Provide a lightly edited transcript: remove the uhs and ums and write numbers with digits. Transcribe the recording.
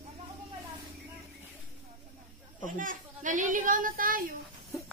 Naliligaw na tayo.